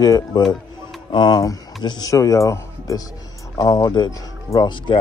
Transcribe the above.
Yet, but just to show y'all this all that Ross got.